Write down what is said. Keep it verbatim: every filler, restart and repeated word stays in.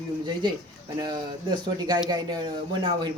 જઈ જઈ અને દસ ચોટી ગાય ગાયને બનાવે.